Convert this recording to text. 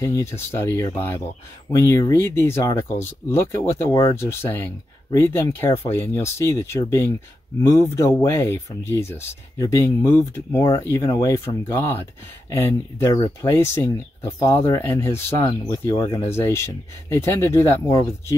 Continue to study your Bible. When you read these articles, look at what the words are saying. Read them carefully, and you'll see that you're being moved away from Jesus. You're being moved more even away from God. And they're replacing the Father and His Son with the organization. They tend to do that more with Jesus.